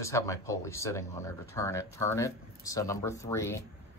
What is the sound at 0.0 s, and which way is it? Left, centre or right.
Speech, centre.